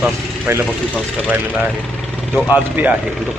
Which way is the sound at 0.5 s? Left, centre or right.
Right.